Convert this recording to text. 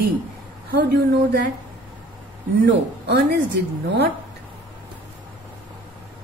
How do you know that? No, Ernest did not.